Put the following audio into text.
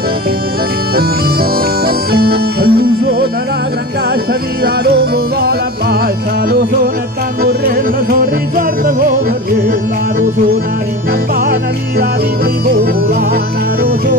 Lo sono la gran caccia, viva dove vola basta, lo sono e tamburella, sono risorta poverella, lo sono di campana, viva viva popolana, lo sono.